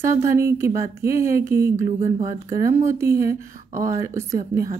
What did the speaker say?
सावधानी की बात यह है कि ग्लूगन बहुत गर्म होती है और उससे अपने हाथ।